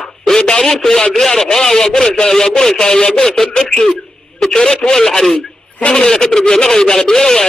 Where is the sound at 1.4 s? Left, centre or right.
Centre.